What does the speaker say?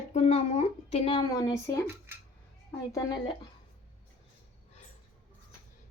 పెట్టుకున్నాము, తిన్నాము అనేసి అయితేనే.